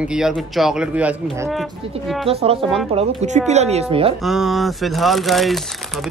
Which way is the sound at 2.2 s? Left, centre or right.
Centre.